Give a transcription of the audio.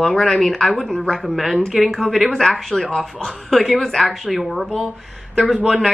Long run, I mean, I wouldn't recommend getting COVID. It was actually awful. Like, it was actually horrible. There was one night